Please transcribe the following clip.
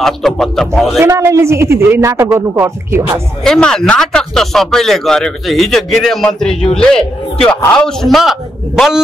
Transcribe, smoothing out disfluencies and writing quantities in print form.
अत्तो पत्तो पाउँदैन। एमाले चाहिँ यति धेरै नाटक गर्नुको अर्थ के हो खास? एमा नाटक त सबैले गरेको छ। हिजो गृहमन्त्रीज्यूले त्यो हाउसमा बल्ल।